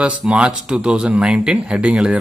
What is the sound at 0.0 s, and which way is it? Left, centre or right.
Speech, right.